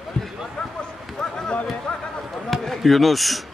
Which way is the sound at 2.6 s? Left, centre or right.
Centre.